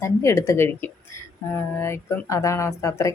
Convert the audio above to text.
തന്നെ എടുത്ത് കഴിക്കും. ഇപ്പം അതാണ് അവസ്ഥ. അത്രയ്ക്ക്.